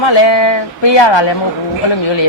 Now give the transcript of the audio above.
မှလည်းပေးရတာလည်းမဟုတ်ဘူးအဲ့လိုမျိုးလေ။